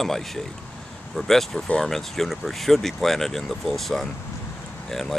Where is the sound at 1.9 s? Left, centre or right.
Centre.